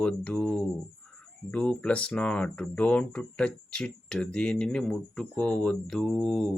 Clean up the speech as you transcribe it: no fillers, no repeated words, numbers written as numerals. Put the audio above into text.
వద్దు. Do plus not, don't touch it. దీనిని ముట్టుకోవద్దు.